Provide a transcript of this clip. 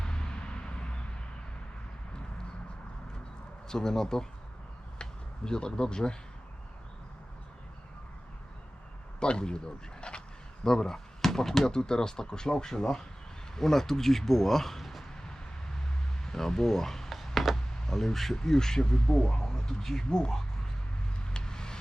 Co wy na to? Będzie tak dobrze? Tak będzie dobrze. Dobra, pakuję tu teraz tako szlauchszela. Ona tu gdzieś była. Ja była. Ale już się wybyła. Ona tu gdzieś była.